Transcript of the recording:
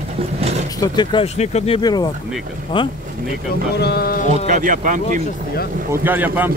Što ti kažeš, nikad nije bilo ovako? Nikad. A? Nikad, da. Od kad ja pamtim,